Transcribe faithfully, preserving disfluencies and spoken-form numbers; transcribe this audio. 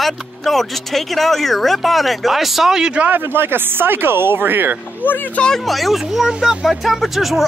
No, just take it out here. Rip on it, dude. I saw you driving like a psycho over here. What are you talking about? It was warmed up. My temperatures were